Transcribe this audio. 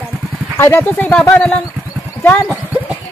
Ay, dato sa ibabaw na lang. Diyan.